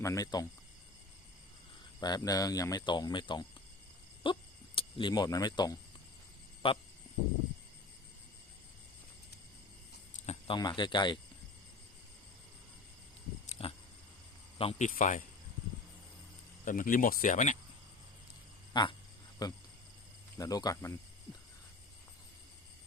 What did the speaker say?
มันไม่ตรง แป๊บนึงยังไม่ตรงไม่ตรง ปุ๊บ รีโมทมันไม่ตรง ปั๊บ ต้องมาใกล้ๆอีก อ่ะ ลองปิดไฟ แป๊บนึงรีโมทเสียไหมเนี่ย อ่ะเพิ่ง เดี๋ยวดูก่อนมัน